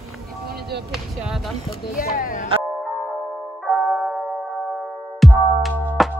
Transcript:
If you want to do a picture, that's a good background.